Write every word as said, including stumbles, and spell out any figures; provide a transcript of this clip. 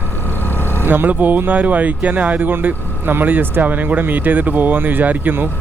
നമ്മൾ പോകുന്ന ആ ഒരു വഴിക്ക് തന്നെ ആയതുകൊണ്ട് നമ്മൾ ജസ്റ്റ് അവനെയും കൂടെ മീറ്റ് ചെയ്തിട്ട് പോകാമെന്ന് വിചാരിക്കുന്നു.